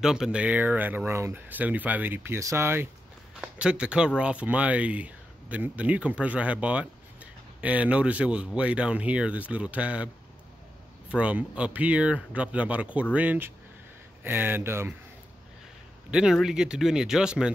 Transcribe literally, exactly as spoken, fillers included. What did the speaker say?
Dumping the air at around seventy-five, eighty P S I. Took the cover off of my the, the new compressor I had bought and noticed it was way down here, this little tab. From up here, dropped it down about a quarter inch, and um, didn't really get to do any adjustments.